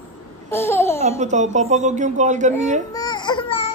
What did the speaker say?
अब बताओ पापा को क्यों कॉल करनी है?